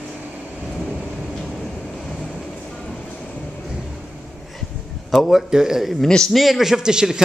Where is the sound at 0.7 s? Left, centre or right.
Centre.